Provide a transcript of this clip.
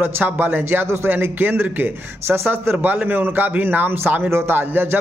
सुरक्षा बल है। जी हाँ दोस्तों, यानी केंद्र के सशस्त्र बल में उनका भी नाम शामिल होता है।